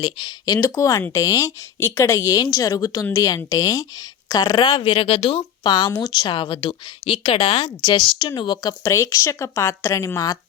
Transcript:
ఎందుకు అంటే ఇక్కడ ఏం జరుగుతుంది అంటే కర్ర విరగదు, పాము చావదు. ఇక్కడ జస్ట్ నువ్వు ఒక ప్రేక్షక పాత్రని మాత్రమే.